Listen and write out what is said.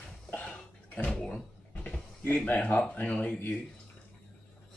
It's kind of warm. You eat my hat, I'm gonna eat you.